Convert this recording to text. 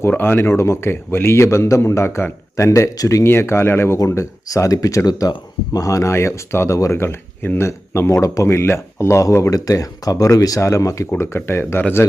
ഖുർആനിനോടുമൊക്കെ വലിയ ബന്ധമുണ്ടാക്കാൻ തന്റെ ചുരുങ്ങിയ കാലയളവ് കൊണ്ട് സാധിപ്പിച്ചെടുത്ത മഹാനായ ഉസ്താദ് അവറുകൾ ഇന്ന് നമ്മോടൊപ്പമില്ല. അള്ളാഹു അവിടുത്തെ ഖബർ വിശാലമാക്കി കൊടുക്കട്ടെ, ദർജ.